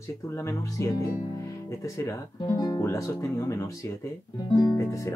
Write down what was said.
Si este es un La menor 7, este será un La sostenido menor 7, este será